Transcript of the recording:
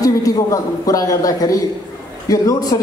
कनेक्टिभिटीको कुरा गर्दाखेरि यो लोड।